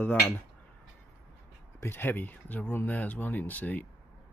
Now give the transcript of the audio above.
Than a bit heavy. There's a run there as well, you can see.